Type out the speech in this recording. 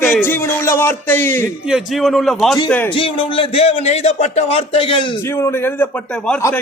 ஜீவனுள்ள வார்த்தை. நித்திய ஜீவனுள்ள வார்த்தை. ஜீவனுள்ள தேவன் எழுதப்பட்ட வார்த்தைகள். ஜீவனுள்ள எழுதப்பட்ட வார்த்தை.